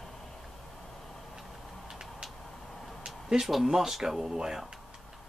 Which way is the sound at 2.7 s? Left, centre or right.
Centre.